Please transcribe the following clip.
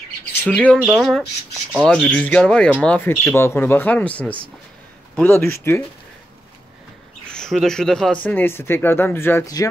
Suluyorum da ama abi rüzgar var ya, mahvetti balkonu, bakar mısınız? Burada düştü. Şurada kalsın, neyse tekrardan düzelteceğim.